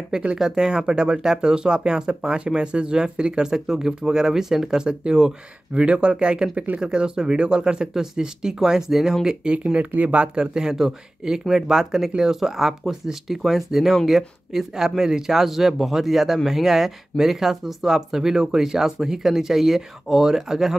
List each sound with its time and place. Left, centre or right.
0.1 s speech: right
9.5 s speech: right; by 20.7 s centre